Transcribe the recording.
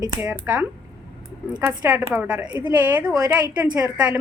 ചേർക്കാം. Custard powder, ഇതിലേത് ഒരു item ചേർത്താലും.